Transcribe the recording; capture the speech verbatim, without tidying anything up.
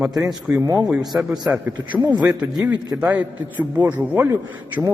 Материнською мовою у себе в церкві. То чому ви тоді відкидаєте цю Божу волю? Чому